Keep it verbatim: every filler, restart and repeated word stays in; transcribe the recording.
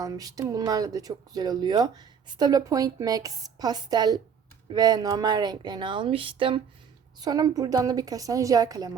Almıştım. Bunlarla da çok güzel oluyor. Stabilo Point Max pastel ve normal renklerini almıştım. Sonra buradan da birkaç tane jel kalem.